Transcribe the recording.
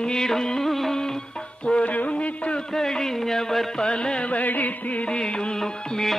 ഒരുമിച്ചു കഴിഞ്ഞവർ പല വഴി തിരിയുന്നു.